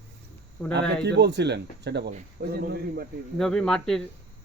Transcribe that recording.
ওনারা আপনি কি বলছিলেন সেটা বলেন। নবী মাটির।